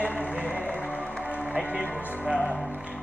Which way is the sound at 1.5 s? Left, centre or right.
Right.